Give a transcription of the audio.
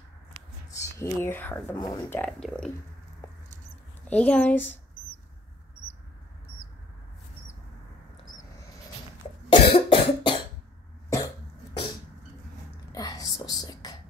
Let's see how the mom and dad doing. Hey guys. So sick.